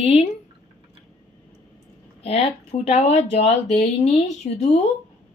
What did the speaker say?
এক ফুটাও জল দেইনি, শুধু।